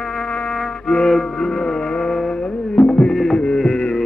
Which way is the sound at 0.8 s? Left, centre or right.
Centre.